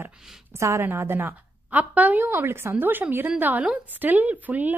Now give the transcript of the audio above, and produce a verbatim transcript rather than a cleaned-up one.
சாரநாதனா. அப்பயும் அவளுக்கு சந்தோஷம் இருந்தாலும் ஸ்டில் ஃபுல்லா.